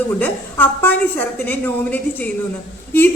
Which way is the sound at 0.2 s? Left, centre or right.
Centre.